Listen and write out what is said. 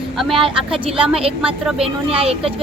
અમે આ આખા જિલ્લામાં એકમાત્ર બહેનોની આ એક જ.